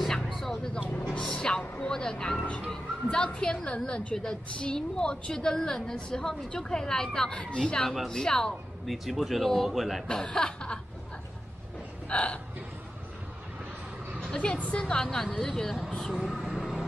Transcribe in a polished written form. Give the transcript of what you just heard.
享受这种小锅的感觉。你知道天冷冷，觉得寂寞、觉得冷的时候，你就可以来到香小。你寂寞觉得我会来抱你？而且吃暖暖的就觉得很舒服。